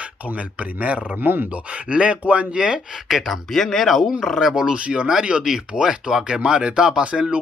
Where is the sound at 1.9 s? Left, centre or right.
Right.